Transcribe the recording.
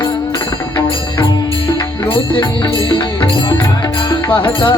लोचनी पाहता.